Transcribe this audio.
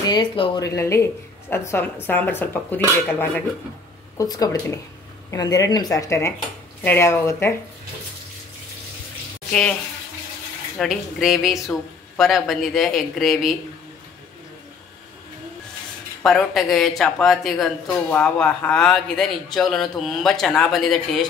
Slow ಊರಿನಲ್ಲಿ ಅದು ಸಾಂಬಾರು ಸ್ವಲ್ಪ ಕುದಿಬೇಕಲ್ವ, ಹಾಗಾಗಿ ಕುದಿಸ್ಕೊಬಿಡ್ತೀನಿ. ಇನ್ನೊಂದು 2 ನಿಮಿಷ ಅಷ್ಟೇ, ರೆಡಿ ಆಗೋಗುತ್ತೆ. ಓಕೆ ನೋಡಿ, ಗ್ರೇವಿ ಸೂಪರಾಗಿ ಬಂದಿದೆ. ಎಗ್ ಗ್ರೇವಿ ಪರೋಟಗೆ ಚಪಾತಿಗಂತೂ ವಾವ ಆಗಿದೆ. ನಿಜವಾಗ್ಲೂ ತುಂಬ ಚೆನ್ನಾಗಿ ಬಂದಿದೆ ಟೇಸ್ಟ್.